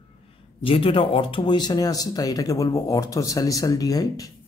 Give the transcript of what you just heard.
যেহেতু এটা অর্থ পজিশনে আসছে তাই এটাকে বলবো অর্থ স্যালিসালডিহাইড।